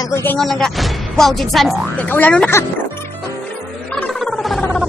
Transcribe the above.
Ako kaingon lang ra. Wow, Jinsan, kaulano na.